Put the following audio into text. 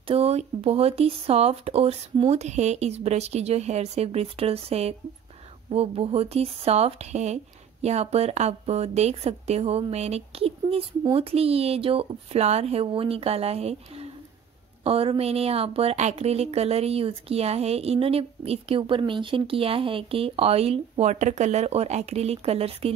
तो बहुत ही सॉफ्ट और स्मूथ है इस ब्रश की जो हेयर से ब्रिस्टल्स है वो बहुत ही सॉफ्ट है। यहाँ पर आप देख सकते हो मैंने कितनी स्मूथली ये जो फ्लावर है वो निकाला है। और मैंने यहाँ पर एक्रिलिक कलर ही यूज़ किया है। इन्होंने इसके ऊपर मेंशन किया है कि oil, water colour और एक्रिलिक कलर्स के।